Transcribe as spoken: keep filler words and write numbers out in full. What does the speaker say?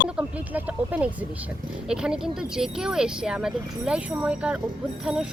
কিন্তু কমপ্লিটলি একটা open exhibition. এখানে কিন্তু যে কেউ এসে আমাদের জুলাই সময়কার অভ্যুত্থানের।